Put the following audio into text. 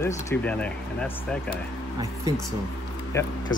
There's a tube down there, and that's that guy. I think so. Yep, because